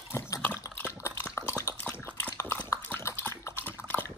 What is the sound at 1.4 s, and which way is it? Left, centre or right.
Dog, left.